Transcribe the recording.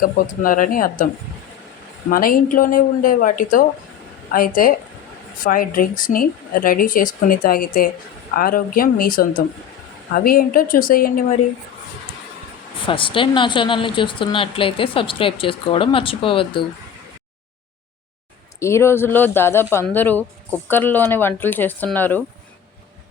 పోతున్నారని అర్థం. మన ఇంట్లోనే ఉండే వాటితో అయితే 5 డ్రింక్స్ని రెడీ చేసుకుని తాగితే ఆరోగ్యం మీ సొంతం. అవి ఏంటో చూసేయండి మరి. ఫస్ట్ టైం నా ఛానల్ని చూస్తున్నట్లయితే సబ్స్క్రైబ్ చేసుకోవడం మర్చిపోవద్దు. ఈ రోజుల్లో దాదాపు అందరూ కుక్కర్లోనే వంటలు చేస్తున్నారు.